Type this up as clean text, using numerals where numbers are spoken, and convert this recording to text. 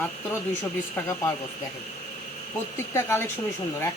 মাত্র 220 টাকা পার গজ। দেখেন প্রত্যেকটা কালেকশনই সুন্দর।